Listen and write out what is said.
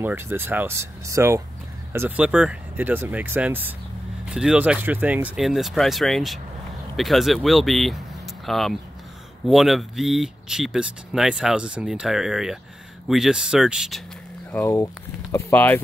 To this house. So as a flipper, it doesn't make sense to do those extra things in this price range because it will be one of the cheapest nice houses in the entire area. We just searched, a 5